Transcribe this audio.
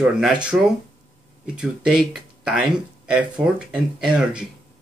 You're natural, it will take time, effort and energy.